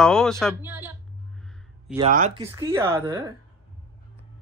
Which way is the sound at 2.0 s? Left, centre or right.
Right.